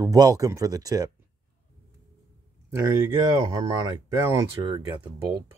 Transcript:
You're welcome for the tip. There you go, harmonic balancer. Got the bolt.